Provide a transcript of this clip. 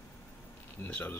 And so